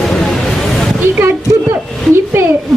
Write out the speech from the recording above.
ఈ ఖర్చుతో.